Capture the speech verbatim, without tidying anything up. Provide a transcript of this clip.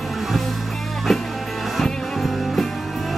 (no speech)